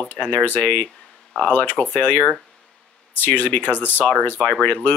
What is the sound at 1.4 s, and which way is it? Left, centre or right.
Speech, left.